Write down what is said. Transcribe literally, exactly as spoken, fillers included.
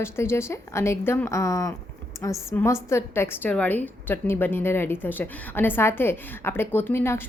થઈ જશે અને એકદમ મસ્ત ટેક્સચરવાળી ચટણી બનીને રેડી થશે. અને સાથે આપણે કોથમીર નાખશું.